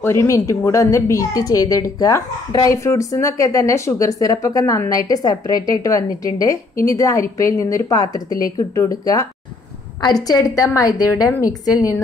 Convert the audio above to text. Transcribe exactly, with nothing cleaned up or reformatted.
ഒരു മിനിറ്റും കൂടെ ഒന്ന് ബീറ്റ് ചെയ്തെടുക്കുക. ഡ്രൈ ഫ്രൂട്ട്സിൽ നിന്നൊക്കെ തന്നെ ഷുഗർ സിറപ്പൊക്കെ നന്നായിട്ട് സെപ്പറേറ്റ് ആയിട്ട് വന്നിട്ടുണ്ട്. ഇനി ഇത് അരിപ്പയിൽ നിന്നൊരു പാത്രത്തിലേക്ക് ഇട്ട് കൊടുക്കുക. അരിച്ചെടുത്ത മൈദയുടെ മിക്സിൽ നിന്ന്.